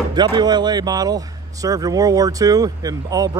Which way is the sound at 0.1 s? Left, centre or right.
Centre.